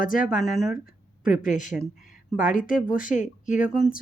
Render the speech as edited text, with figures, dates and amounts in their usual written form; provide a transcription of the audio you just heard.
গজা বানানোর প্রিপারেশন। বাড়িতে বসে কীরকম।